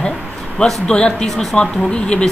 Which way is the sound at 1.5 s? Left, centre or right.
Centre.